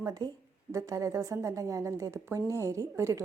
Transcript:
മതി. ഇത് തലേദിവസം തന്നെ ഞാൻ എന്ത് ചെയ്തു, പൊന്നിയരി ഒരു